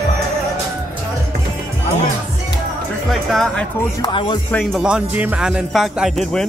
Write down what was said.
I win. Just like that, I told you I was playing the long game, and in fact, I did win.